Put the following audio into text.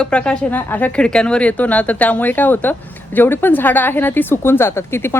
प्रकाश आहे ना अशा खिडक्यांवर येतो ना, तर त्यामुळे काय होतं, जेवढी पण झाडं आहे ना ती सुकून जातात. किती पण.